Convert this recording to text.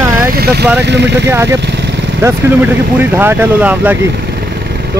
आया है कि 10-12 किलोमीटर के आगे 10 किलोमीटर की पूरी घाट है लोनावला की। तो।